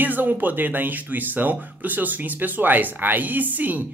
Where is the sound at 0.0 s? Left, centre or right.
Right.